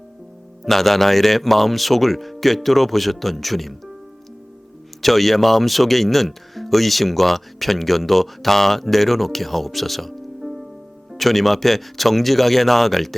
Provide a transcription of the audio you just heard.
나다나엘의 마음속을 꿰뚫어 보셨던 주님, 저희의 마음속에 있는 의심과 편견도 다 내려놓게 하옵소서. 주님 앞에 정직하게 나아갈 때